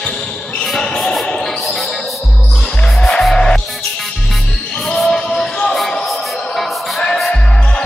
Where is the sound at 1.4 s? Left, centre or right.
Centre.